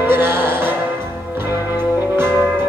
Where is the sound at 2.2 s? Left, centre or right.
Right.